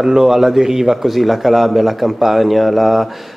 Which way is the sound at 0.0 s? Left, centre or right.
Centre.